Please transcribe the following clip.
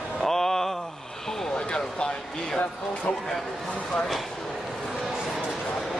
Oh. I gotta find me a coat hanger.